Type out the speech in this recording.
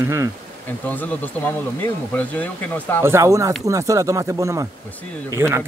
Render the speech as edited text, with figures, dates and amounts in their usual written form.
Entonces los dos tomamos lo mismo, por eso yo digo que no estábamos. O sea, una sola tomaste vos nomás. Pues sí, yo Y una.